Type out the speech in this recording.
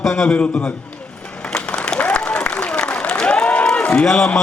పెరుగుతున్నది. ఇవాళ.